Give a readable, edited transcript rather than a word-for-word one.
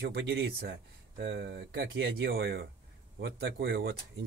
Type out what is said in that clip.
Хочу поделиться, как я делаю вот такую вот.